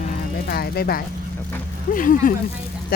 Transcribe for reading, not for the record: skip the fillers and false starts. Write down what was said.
บ๊ายบายบ๊ายบาย ขอบคุณครับ